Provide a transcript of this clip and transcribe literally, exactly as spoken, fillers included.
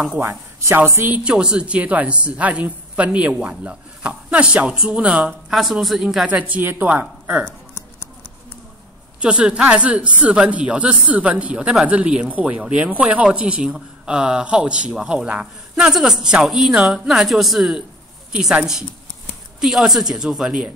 过来，小 c 就是阶段四，它已经分裂完了。好，那小猪呢？它是不是应该在阶段二？就是它还是四分体哦，这是四分体哦，代表是联会哦，联会后进行呃后期往后拉。那这个小一呢，那就是第三期，第二次减数分裂。